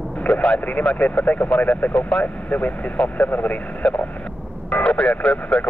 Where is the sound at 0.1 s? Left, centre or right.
Left.